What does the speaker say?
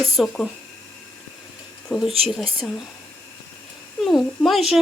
Високо получилося воно. Ну, майже.